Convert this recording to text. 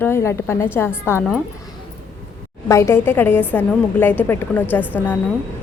ఇలాంటి పనే చేస్తాను. బయట అయితే కడిగేస్తాను, ముగ్గులు అయితే పెట్టుకుని వచ్చేస్తున్నాను.